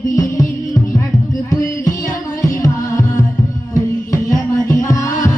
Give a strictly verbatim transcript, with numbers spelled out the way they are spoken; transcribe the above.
നിന്നും ഹക്ക് പുൽകിയ മതിമാർ, പുൽകിയ മതിമാർ.